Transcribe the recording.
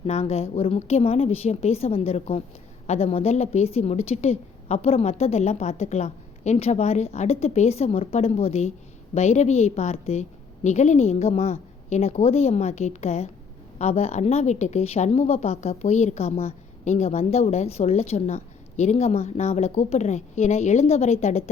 நாங்கள் ஒரு முக்கியமான விஷயம் பேச வந்திருக்கோம். அதை முதல்ல பேசி முடிச்சிட்டு அப்புறம் மற்றதெல்லாம் பார்த்துக்கலாம் என்றவாறு அடுத்து பேச முற்படும் போதே பைரவியை பார்த்து, நிகழினி எங்கம்மா என கோதையம்மா கேட்க, அவ அண்ணா வீட்டுக்கு சண்முவை பார்க்க போயிருக்காமா, நீங்கள் வந்தவுடன் சொல்ல சொன்னா. இருங்கம்மா நான் அவளை கூப்பிடுறேன் என எழுந்தவரை தடுத்த.